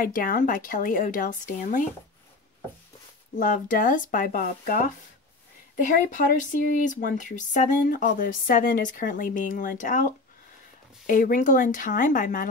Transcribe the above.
Down by Kelly O'Dell Stanley. Love Does by Bob Goff. The Harry Potter series 1 through 7, although 7 is currently being lent out. A Wrinkle in Time by